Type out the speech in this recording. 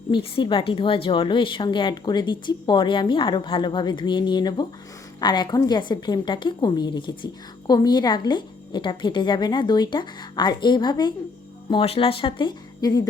মিক্সির বাটি ধোয়া জলও এর সঙ্গে অ্যাড করে দিচ্ছি। পরে আমি আরও ভালোভাবে ধুয়ে নিয়ে নেব। আর এখন গ্যাসের ফ্লেমটাকে কমিয়ে রেখেছি। কমিয়ে রাখলে এটা ফেটে যাবে না দইটা। আর এইভাবে মশলার সাথে যদি